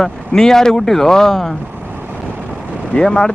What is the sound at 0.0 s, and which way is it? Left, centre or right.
Speech, centre.